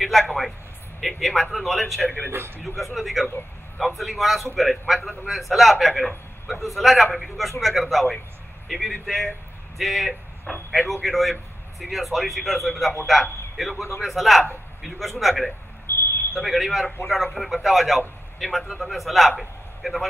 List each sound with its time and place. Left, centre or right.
0.0 s a man's voice: centre
2.0 s a man's voice: left
2.3 s a man's voice: right
2.6 s a man's voice: centre
15.9 s a sound: left
16.3 s a man's voice: centre